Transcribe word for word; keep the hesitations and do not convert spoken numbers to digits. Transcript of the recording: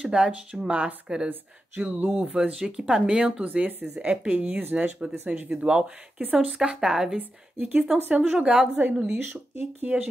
Quantidade de máscaras, de luvas, de equipamentos, esses E P Is, né, de proteção individual, que são descartáveis e que estão sendo jogados aí no lixo e que a gente